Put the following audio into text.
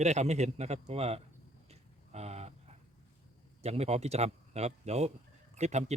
ไม่ได้ทำให้เห็นนะครับ เพราะว่า ยังไม่พร้อมที่จะทำนะครับ เดี๋ยวคลิปทำกิน